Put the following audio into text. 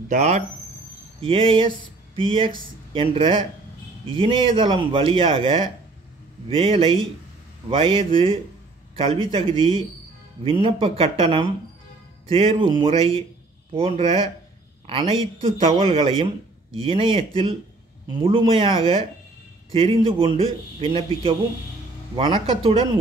.aspx என்ற இணையதளம் வழியாக வேலை, வயது, கல்வித் தகுதி, விண்ணப்ப கட்டணம், தேர்வு முறை போன்ற அனைத்து தகவல்களையும் இணையத்தில் முழுமையாக தெரிந்து கொண்டு விண்ணப்பிக்கவும். வணக்கத்துடன்.